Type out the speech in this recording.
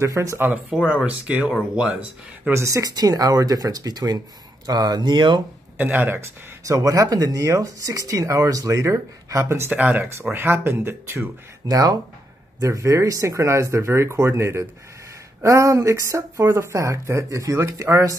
Difference on a 4-hour scale, or was. There was a 16-hour difference between NEO and ADDX. So what happened to NEO 16 hours later happens to ADDX, or happened to. Now, they're very synchronized, they're very coordinated. Except for the fact that if you look at the RSI,